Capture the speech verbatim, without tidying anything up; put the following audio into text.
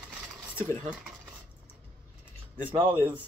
Stupid, huh? The smell is.